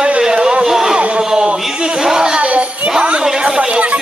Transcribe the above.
でやろうということを自らファンの皆さんにお見せ。